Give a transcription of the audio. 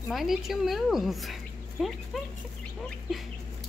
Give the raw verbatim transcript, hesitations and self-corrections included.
Why did you move?